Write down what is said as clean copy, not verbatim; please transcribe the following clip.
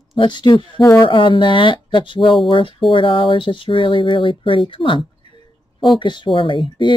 Let's do 4 on that. That's well worth $4. It's really, really pretty. Come on. Focus for me. Be